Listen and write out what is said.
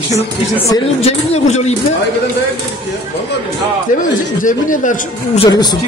Senin cebini niye kurcalıyor ibne? Ayıp eden dayak yedik ya. Vallahi billahi. Değil mi? Cebini niye kurcalıyorsun?